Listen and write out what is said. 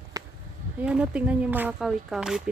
Ayan o, tingnan niyo yung mga kahoy-kahoy.